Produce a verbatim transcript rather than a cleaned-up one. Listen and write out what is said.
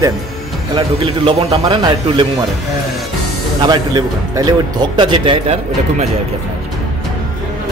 দেন, এলা ঢুকলে একটু লবণটা মারেন আর একটু লেবু মারেন, আবার একটু লেবু খান, তাহলে ওই ধকটা যেটা এটার ওইটা কমে যায় আর কি আপনার।